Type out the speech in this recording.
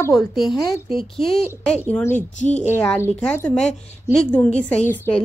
बोलते हैं। देखिए इन्होंने GAR लिखा है तो मैं लिख दूंगी सही स्पेलिंग।